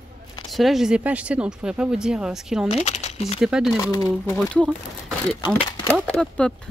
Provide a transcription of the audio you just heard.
Ceux-là, je les ai pas achetés, donc je pourrais pas vous dire ce qu'il en est. N'hésitez pas à donner vos retours. Hein. Et hop, hop, hop.